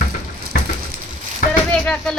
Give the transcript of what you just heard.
जरा वेगळा कलर.